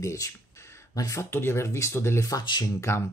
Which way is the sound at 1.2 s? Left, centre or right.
Left.